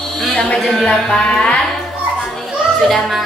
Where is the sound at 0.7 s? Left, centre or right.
Centre.